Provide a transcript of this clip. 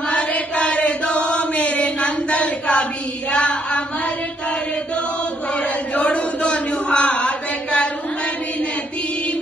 अमर कर दो मेरे नंदल का बीरा, अमर कर दो। जोड़ू दोनों हाथ करूं मैं विनती।